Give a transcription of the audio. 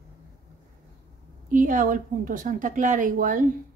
Y hago el punto Santa Clara igual.